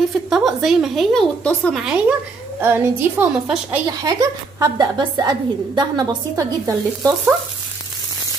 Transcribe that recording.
في الطبق زي ما هي، والطاسه معايا نضيفه وما فيهاش اي حاجة. هبدا بس ادهن دهنه بسيطة جدا للطاسه.